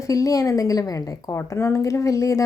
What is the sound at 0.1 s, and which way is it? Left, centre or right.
Speech, left.